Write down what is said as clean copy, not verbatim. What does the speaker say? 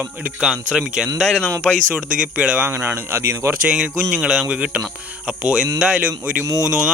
എടുക്കാൻ ശ്രമിക്കുക. എന്തായാലും നമ്മൾ പൈസ കൊടുത്ത് ഗപ്പികളെ വാങ്ങണതാണ്, അതിൽ നിന്ന് കുറച്ചെങ്കിലും കുഞ്ഞുങ്ങളെ നമുക്ക് കിട്ടണം. അപ്പോൾ എന്തായാലും ഒരു 3-4